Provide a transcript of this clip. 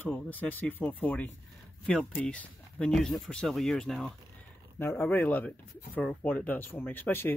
Tool, this SC440 Fieldpiece. I've been using it for several years now. Now I really love it for what it does for me, especially